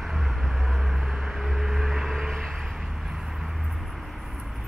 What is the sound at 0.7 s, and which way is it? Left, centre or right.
Vehicle, centre.